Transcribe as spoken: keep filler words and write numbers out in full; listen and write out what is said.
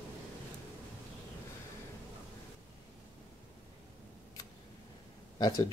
That's a